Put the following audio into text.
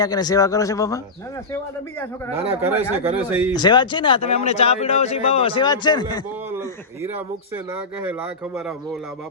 કે સેવા કરો છો બાબા? ના, સેવા તો બીજા છોકરા. ના ના, કરે છે, કરે છે ઈ. સેવા જ છે ને. આ તમે અમને ચા પીવડાવો છો ઈ બાબા, સેવા જ છે ને. બોલ હીરા મુકશે ના કહે લાખ અમારા મોલ. આ.